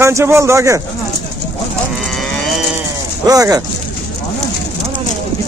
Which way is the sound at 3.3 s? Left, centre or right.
Centre.